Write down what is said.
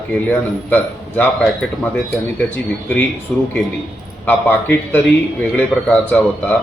केल्यानंतर ज्या पॅकेटमध्ये त्यांनी त्याची विक्री सुरू केली, हा पाकिट तरी वेगळे प्रकारचा होता.